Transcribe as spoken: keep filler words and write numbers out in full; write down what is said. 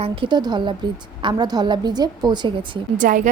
কাঙ্ক্ষিত ধল্লা ব্রিজ। আমরা ধল্লা ব্রিজে পৌঁছে গেছি। জায়গা।